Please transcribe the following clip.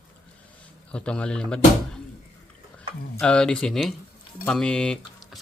Auto ngalilimbat di sini pami.